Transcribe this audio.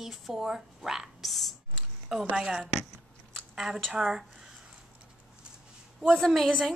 Four wraps. Oh my god. Avatar was amazing.